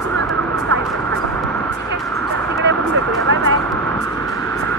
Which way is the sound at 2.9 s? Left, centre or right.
Right.